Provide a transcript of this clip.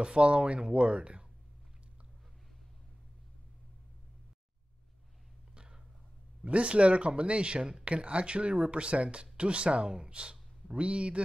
The following word. This letter combination can actually represent two sounds, read.